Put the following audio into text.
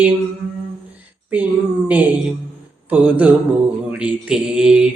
പിന്നെയും പുതുമോടി തേടി.